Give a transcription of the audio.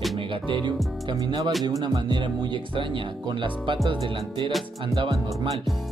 El Megatherium caminaba de una manera muy extraña, con las patas delanteras andaba normal,